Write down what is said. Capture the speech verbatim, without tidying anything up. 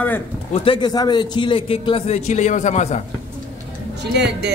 A ver, usted que sabe de chile, ¿qué clase de chile lleva esa masa? Chile de